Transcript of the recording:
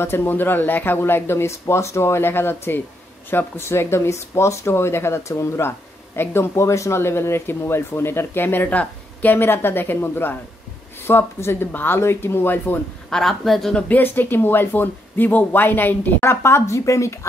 পাচ্ছেন বন্ধুরা, লেখাগুলো একদম স্পষ্টভাবে লেখা যাচ্ছে, সবকিছু একদম স্পষ্টভাবে দেখা যাচ্ছে বন্ধুরা। একদম প্রফেশনাল লেভেলের একটি মোবাইল ফোন। এটার ক্যামেরাটা দেখেন বন্ধুরা, সব কিছু একদম ভালো একটি মোবাইল ফোন। আর আপনাদের জন্য বেস্ট একটি mobile phone Vivo Y90। যারা পাবজি প্রেমিক।